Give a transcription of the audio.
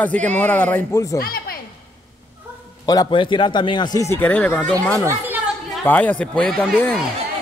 Así que mejor agarrar impulso. O la puedes tirar también así si querés, con las dos manos. Vaya, se puede también.